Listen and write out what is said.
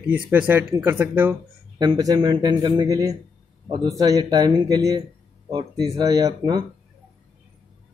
इस पर सेटिंग कर सकते हो टेम्परेचर मेंटेन करने के लिए, और दूसरा ये टाइमिंग के लिए, और तीसरा ये अपना।